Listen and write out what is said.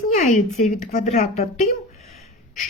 Відрізняється від квадрата тим,